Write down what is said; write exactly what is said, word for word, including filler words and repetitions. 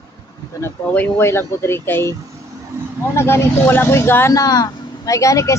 So nagpahuway-huway lang ko diri kay mao na ganito, wala ko'y gana. May gani kay.